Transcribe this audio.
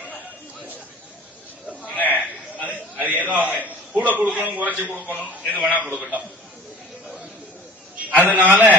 என்ன அது ஏதோ அவங்க கூட கொடுக்கணும், குறைச்சு கொடுக்கணும், எது வேணா கொடுக்கட்டும். அதனால.